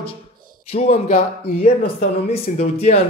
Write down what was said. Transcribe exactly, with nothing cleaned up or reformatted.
Čuvam ga i jednostavno mislim da u tjedan